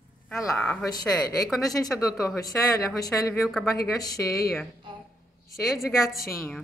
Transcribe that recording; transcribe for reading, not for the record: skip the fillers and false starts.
Olha lá, a Rochelle. Aí quando a gente adotou a Rochelle veio com a barriga cheia. Cheia de gatinho.